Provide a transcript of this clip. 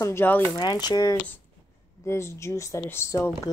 Some Jolly Ranchers. This juice that is so good.